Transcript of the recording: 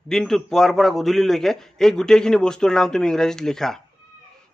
দিনটোত পুৱাৰ পৰা গধূলিলৈকে এই গোটেইখিনি বস্তুৰ নাম তুমি ইংৰাজীত লিখা।